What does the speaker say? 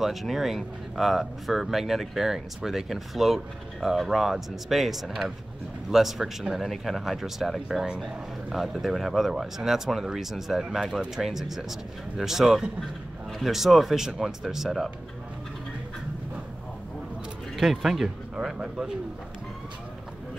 Engineering for magnetic bearings, where they can float rods in space and have less friction than any kind of hydrostatic bearing that they would have otherwise. And that's one of the reasons that maglev trains exist. They're so efficient once they're set up. Okay, thank you. All right, my pleasure.